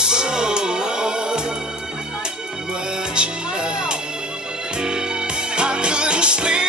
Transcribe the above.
So much love. I couldn't sleep.